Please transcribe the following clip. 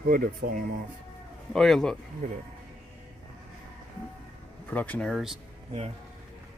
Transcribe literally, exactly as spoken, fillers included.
Hood have fallen off. Oh yeah, look. Look at it. Production errors. Yeah.